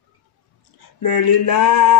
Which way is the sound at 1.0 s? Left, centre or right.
Left.